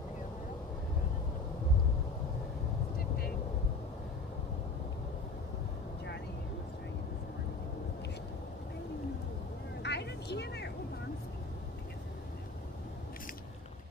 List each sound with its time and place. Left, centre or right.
9.8 s vehicle: left